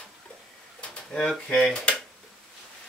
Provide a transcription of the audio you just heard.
Okay.